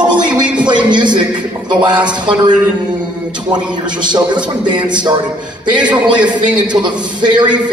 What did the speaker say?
Normally we play music the last 120 years or so, because that's when bands started. Bands weren't really a thing until the very,